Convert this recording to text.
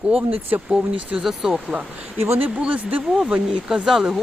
Смоковниця повністю засохла. І вони були здивовані і казали: